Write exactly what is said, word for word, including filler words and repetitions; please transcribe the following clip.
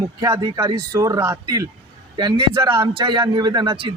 मुख्य अधिकारी सोर राहतील, त्यांनी जर आमच्या या निवेदनाची.